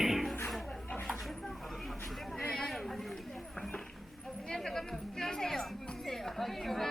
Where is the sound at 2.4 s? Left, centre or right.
Centre.